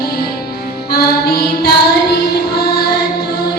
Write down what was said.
আমি তারি হাত।